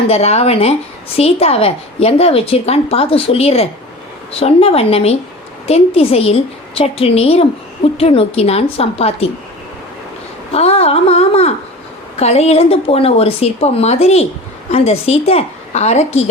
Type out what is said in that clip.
அந்த ராவண சீதாவை எங்கே வச்சிருக்கான்னு பார்த்து சொல்லிடுறேன். சொன்ன வண்ணமே தென் திசையில் சற்று நேரம் உற்று நோக்கினான் சம்பாத்தி. ஆமாம் ஆமாம், களையிழந்து போன ஒரு சிற்பம் மாதிரி அந்த சீத்தை அரக்கி.